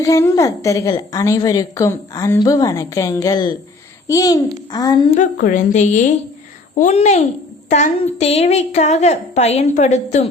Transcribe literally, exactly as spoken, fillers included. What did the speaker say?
முருகன் பக்தர்கள் அனைவருக்கும் அன்பு வணக்கங்கள். என் அன்பு குழந்தையே, உன்னை தன் தேவைக்காக பயன்படுத்தும்.